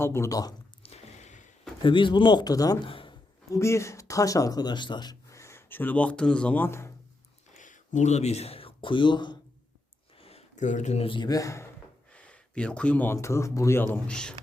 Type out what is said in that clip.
Burada. Ve biz bu noktadan, bu bir taş arkadaşlar. Şöyle baktığınız zaman burada bir kuyu, gördüğünüz gibi bir kuyu mantığı buraya alınmış.